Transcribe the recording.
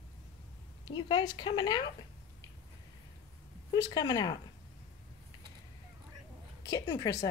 You guys coming out? Who's coming out? Kitten Prosecco.